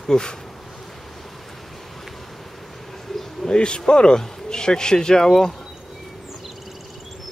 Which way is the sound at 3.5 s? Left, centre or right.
Left.